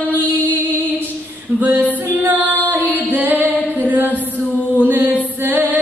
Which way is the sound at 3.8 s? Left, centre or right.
Right.